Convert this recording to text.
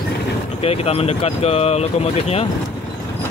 Oke, kita mendekat ke lokomotifnya.